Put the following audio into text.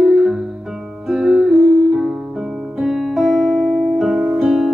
(no speech)